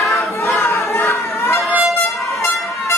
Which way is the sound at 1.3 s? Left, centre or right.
Left.